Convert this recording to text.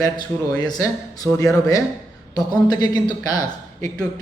শুরু হয়েছে সৌদি আরবে, তখন থেকে কিন্তু কাজ একটু একটু।